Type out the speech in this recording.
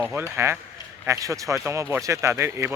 মহল। হ্যাঁ, 106তম বর্ষে তাদের।